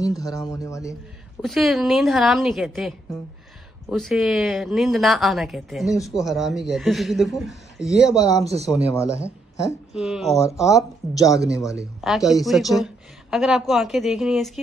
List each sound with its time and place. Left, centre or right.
0.2 s speech: centre
1.4 s speech: centre
3.9 s speech: centre
8.2 s speech: centre
8.6 s speech: centre
9.1 s speech: centre
9.9 s speech: centre